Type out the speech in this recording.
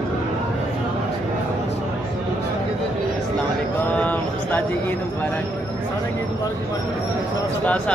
السلام علیکم استاد جی، عید مبارک۔ سارے کی عید مبارک۔ استاد صاحب۔